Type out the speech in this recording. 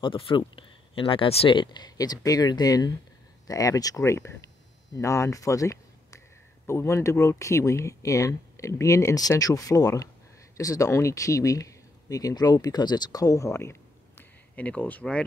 Of the fruit. And like I said, it's bigger than the average grape. Non-fuzzy. But we wanted to grow kiwi, and being in Central Florida, this is the only kiwi we can grow because it's cold hardy. And it goes right